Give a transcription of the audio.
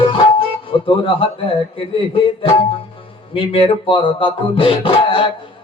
ও তোরা দেখ রে দেখ, মিমের পর্দা তুলে দেখ।